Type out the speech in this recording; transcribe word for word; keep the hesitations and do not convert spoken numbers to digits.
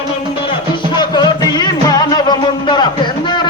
ముందర విశ్వకోటి మానవ ముందర. ఎందరో.